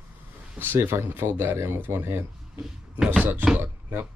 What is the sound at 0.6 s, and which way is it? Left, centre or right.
Speech, right.